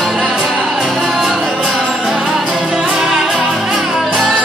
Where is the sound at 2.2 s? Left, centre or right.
Centre.